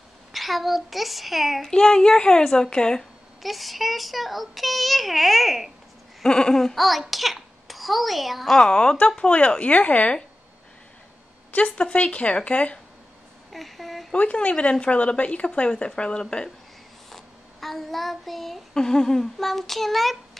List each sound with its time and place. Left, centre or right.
0.3 s a child's voice: centre
1.7 s a child's voice: centre
3.4 s a child's voice: centre
6.2 s a child's voice: centre
8.5 s a child's voice: centre
11.5 s speech: left
13.5 s a sound: centre
14.1 s speech: left
17.1 s child singing: centre